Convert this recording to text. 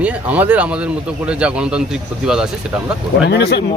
নিয়ে আমাদের আমাদের মতো করে যা গণতান্ত্রিক প্রতিবাদ আছে সেটা আমরা করব।